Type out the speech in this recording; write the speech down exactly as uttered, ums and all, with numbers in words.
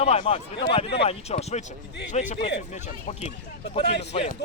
Віддавай, Макс, віддавай, віддавай, нічого, швидше. Швидше працюй з м'ячем, спокійно, спокійно своє.